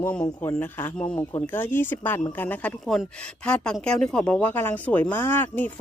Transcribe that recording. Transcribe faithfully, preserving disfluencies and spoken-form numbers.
ม่วงมงคลนะคะ ม่วงมงคลก็ ยี่สิบ บาทเหมือนกันนะคะ ทุกคนธาตุบางแก้วนี่ขอบอกว่ากำลังสวยมากนี่